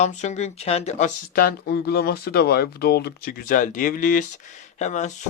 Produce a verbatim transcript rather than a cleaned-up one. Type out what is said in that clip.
Samsung'un kendi asistan uygulaması da var. Bu da oldukça güzel diyebiliriz. Hemen.